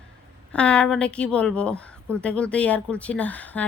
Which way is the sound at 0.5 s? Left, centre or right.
Centre.